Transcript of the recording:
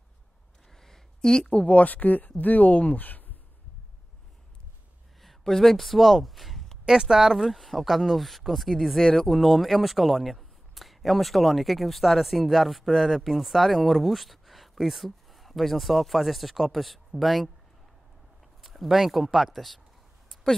E o bosque de olmos. Pois bem, pessoal, esta árvore, ao bocado não vos consegui dizer o nome, é uma escalónia. É uma escalónia. Quem é que gostar assim de árvores para pensar, é um arbusto, por isso, vejam só que faz estas copas bem, bem compactas. Pois